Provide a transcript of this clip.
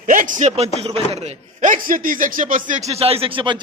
125 रुपये कर रहे, 130, 135, 140, 145.